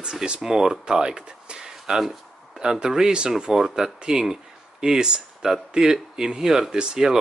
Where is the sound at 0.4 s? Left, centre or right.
Centre.